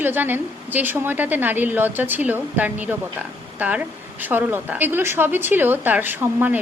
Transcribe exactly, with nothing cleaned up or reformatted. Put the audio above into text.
জানেন, যে সময়টাতে নারীর লজ্জা ছিল তার নীরবতা, তার সরলতা, এগুলো সবই ছিল তার সম্মানের।